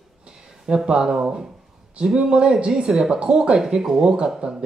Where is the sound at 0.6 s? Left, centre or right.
Right.